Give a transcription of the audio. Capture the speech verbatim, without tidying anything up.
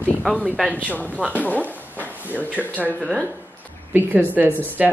The only bench on the platform, nearly tripped over then, because there's a step.